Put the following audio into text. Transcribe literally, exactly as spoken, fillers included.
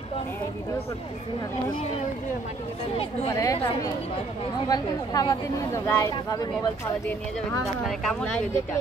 Video করতেছি। Mobile খাবার দিয়ে নিয়ে যাবো। রাইট, ভাবি মোবাইল খাবার দিয়ে নিয়ে যাবে, কিন্তু আপনারা কামড় দিবে দুইটা।